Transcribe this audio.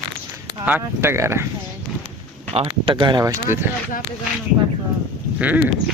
8 ટકારા, 8 ટકારા વસ્તુ થાય.